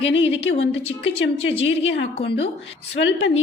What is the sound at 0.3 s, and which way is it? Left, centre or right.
Speech, left.